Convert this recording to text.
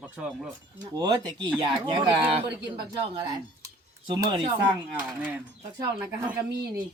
ปักช่องโลด โอ้ยแต่กี้อยากหยังกะ บ่ได้กินปักช่องอะไร ซุมื้อนี่สั่งเอา แม่น ปักช่องนะก็ฮักกะมีนี่